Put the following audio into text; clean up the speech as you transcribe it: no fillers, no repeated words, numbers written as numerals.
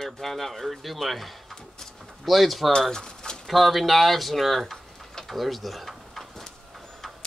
Pound out or do my blades for our carving knives and our, well, there's the